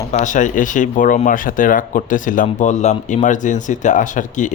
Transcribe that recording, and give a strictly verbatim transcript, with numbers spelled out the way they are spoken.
বাসায় এসেই বড় মার সাথে রাগ করতেছিলাম, বললাম ইমার্জেন্সিতে আসার কি।